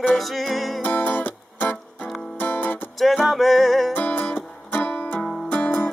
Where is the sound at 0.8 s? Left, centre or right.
Left.